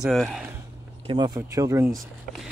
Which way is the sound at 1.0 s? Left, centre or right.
Centre.